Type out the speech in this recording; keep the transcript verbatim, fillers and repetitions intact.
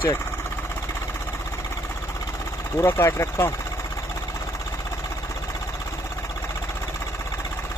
Check पूरा काट रखा।